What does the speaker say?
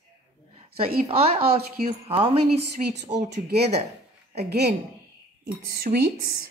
So if I ask you how many sweets altogether, again, it's sweets.